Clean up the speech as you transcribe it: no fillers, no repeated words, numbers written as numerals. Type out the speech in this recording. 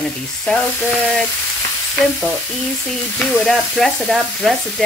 To be so good. Simple, easy, do it up, dress it up, dress it down.